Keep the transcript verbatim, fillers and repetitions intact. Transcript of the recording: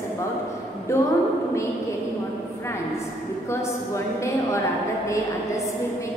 About don't make anyone friends, because one day or other day others will make.